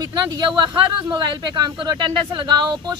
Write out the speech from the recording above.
इतना दिया हुआ, हर रोज मोबाइल पे काम करो, अटेंडेंस लगाओ।